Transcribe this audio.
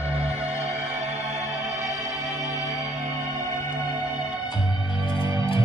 (no speech)